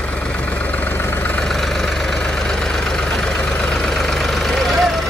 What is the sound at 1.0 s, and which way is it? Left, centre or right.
Vehicle, left.